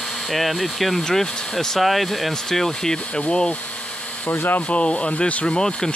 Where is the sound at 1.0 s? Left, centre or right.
Centre.